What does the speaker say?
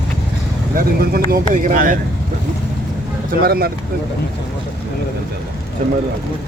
എല്ലാവരും ഇങ്ങോട്ട് കൊണ്ട് നോക്കി നിൽക്കണേ. അച്ഛന്മാരെ നടത്ത്.